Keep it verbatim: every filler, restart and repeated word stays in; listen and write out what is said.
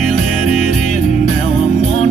Let it in. Now I'm